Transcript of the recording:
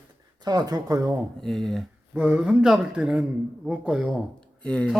차가 좋고요. 예, 예. 뭐 흠잡을 때는 없고요. 예.